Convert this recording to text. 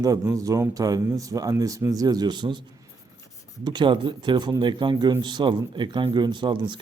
Adınız, doğum tarihiniz ve anne isminizi yazıyorsunuz. Bu kağıdı telefonun ekran görüntüsü alın. Ekran görüntüsü aldığınız